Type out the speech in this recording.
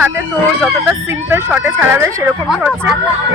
হাতে, তো যতটা সিম্পল শর্টে ছাড়া যায় সেরকমই হচ্ছে।